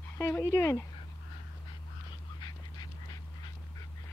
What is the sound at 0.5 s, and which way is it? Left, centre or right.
Speech, centre.